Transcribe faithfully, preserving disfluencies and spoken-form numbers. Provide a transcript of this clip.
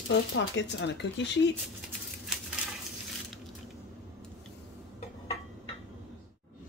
Both pockets on a cookie sheet.